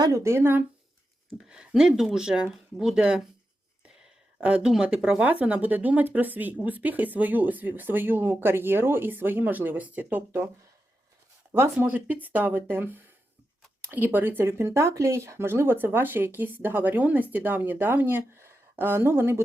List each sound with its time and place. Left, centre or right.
0.0 s speech: right
1.5 s speech: centre
4.4 s speech: centre
11.5 s speech: right